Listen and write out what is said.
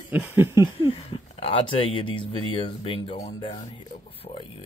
I'll tell you, these videos been going downhill before you.